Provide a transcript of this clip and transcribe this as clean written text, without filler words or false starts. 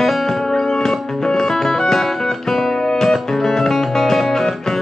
(no speech)